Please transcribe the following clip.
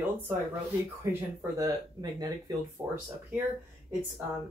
So I wrote the equation for the magnetic field force up here. It's